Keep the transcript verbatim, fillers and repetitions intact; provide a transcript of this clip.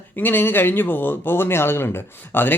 ഇങ്ങനെ ഇങ്ങനെ കഴിഞ്ഞു പോകു പോകുന്ന ആളുകളുണ്ട്. അതിനെ.